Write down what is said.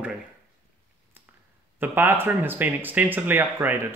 The bathroom has been extensively upgraded.